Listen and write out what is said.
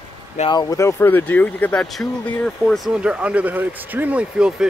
Now, without further ado, you get that 2-liter 4-cylinder under the hood, extremely fuel efficient.